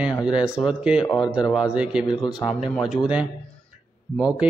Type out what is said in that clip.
हजर अस्वद के और दरवाज़े के बिल्कुल सामने मौजूद हैं। मौके।